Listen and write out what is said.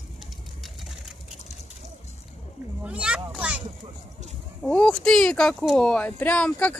Ух ты какой! Прям как